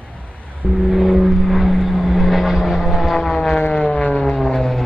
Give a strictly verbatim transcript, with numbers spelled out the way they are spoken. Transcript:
(no speech)